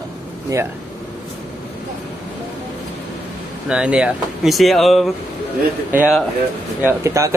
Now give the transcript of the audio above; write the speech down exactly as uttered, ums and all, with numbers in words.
Ini ya. Nah ini ya, misi ya Om. Ya, ya kita ke.